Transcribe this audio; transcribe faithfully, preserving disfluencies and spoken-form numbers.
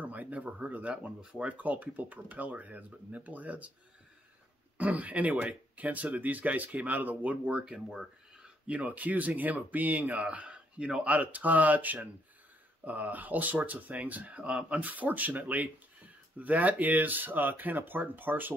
I'd never heard of that one before. I've called people propeller heads, but nippleheads? Anyway, Ken said that these guys came out of the woodwork and were, you know, accusing him of being, uh, you know, out of touch and uh, all sorts of things. Um, unfortunately, that is uh, kind of part and parcel.